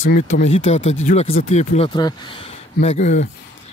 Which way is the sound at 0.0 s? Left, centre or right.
Left.